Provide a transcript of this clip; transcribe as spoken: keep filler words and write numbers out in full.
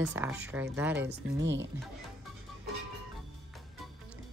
This ashtray, that is neat.